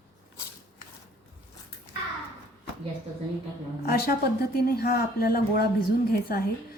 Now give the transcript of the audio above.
जास्त नाही टाकला. अशा पद्धतीने हा आपल्याला गोळा भिजवून घ्यायचा आहे.